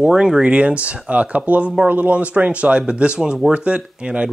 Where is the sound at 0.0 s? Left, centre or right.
Centre.